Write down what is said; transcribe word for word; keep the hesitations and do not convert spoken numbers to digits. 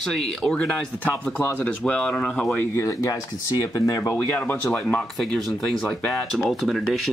Actually organized the top of the closet as well. I don't know how well you guys can see up in there, but we got a bunch of like mock figures and things like that. Some Ultimate Edition.